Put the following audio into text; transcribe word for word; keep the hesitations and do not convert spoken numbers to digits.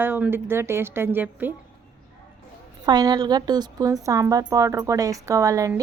ఉండిద్దో టేస్ట్ అని చెప్పి. ఫైనల్గా two spoons sambar powder కూడా వేసుకోవాలండి.